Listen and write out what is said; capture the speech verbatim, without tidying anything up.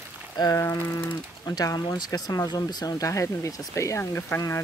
Ähm, und da haben wir uns gestern mal so ein bisschen unterhalten, wie das bei ihr angefangen hat.